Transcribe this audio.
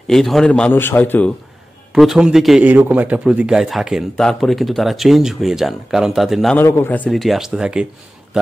এই ধরনের মানুষ হয়তো প্রথম দিকে এইরকম একটা প্রতিজ্ঞায় থাকেন, তারপরে কিন্তু তারা চেঞ্জ হয়ে যান, কারণ তাদের নানা রকম ফ্যাসিলিটি আসতে থাকে।